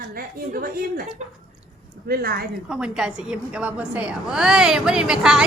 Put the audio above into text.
นั่นแหละ อิ่มก็ว่าอิ่มแหละ หลายๆ หนึ่ง เพราะมันไก่สิอิ่ม เพิ่นก็ว่าบ่แซ่บเว้ย บ่ได้แม่ค้า